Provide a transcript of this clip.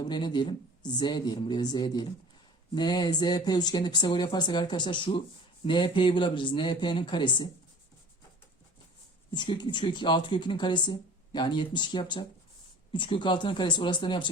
Buraya ne diyelim? Z diyelim. Buraya Z diyelim. NZP üçgeninde Pisagor yaparsak arkadaşlar şu NP'yi bulabiliriz. NP'nin karesi. 3 kök 3 kök 6 kökünün karesi. Yani 72 yapacak. 3 kök 6'nın karesi, orası da ne yapacak?